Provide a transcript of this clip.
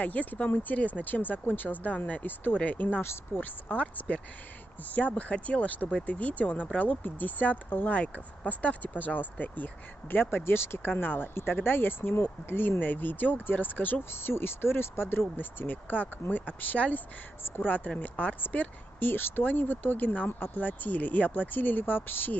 Если вам интересно, чем закончилась данная история и наш спор с Artsper, я бы хотела, чтобы это видео набрало 50 лайков. Поставьте, пожалуйста, их для поддержки канала. И тогда я сниму длинное видео, где расскажу всю историю с подробностями, как мы общались с кураторами Artsper и что они в итоге нам оплатили, и оплатили ли вообще.